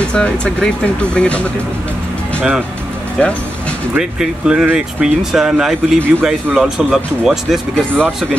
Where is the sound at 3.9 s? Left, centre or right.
Centre.